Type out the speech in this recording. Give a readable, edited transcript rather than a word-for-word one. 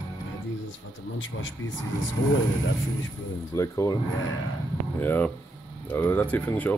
Ja, dieses, was du manchmal spielst, dieses Hole, das finde ich blöd. Black Hole? Ja. Ja, also das hier finde ich auch.